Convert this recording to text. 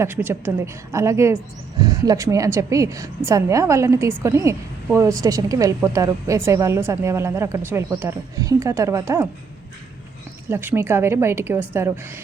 లక్ష్మి చెప్తుంది. అలాగే లక్ష్మి అని చెప్పి సంధ్య వాళ్ళని తీసుకొని పోలీస్ స్టేషన్కి వెళ్ళిపోతారు. ఎస్ఐ వాళ్ళు, సంధ్య వాళ్ళందరూ అక్కడి నుంచి వెళ్ళిపోతారు. ఇంకా తర్వాత లక్ష్మీ, కావేరి బయటికి వస్తారు.